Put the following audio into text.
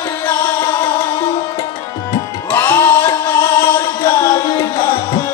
وار وار جائی۔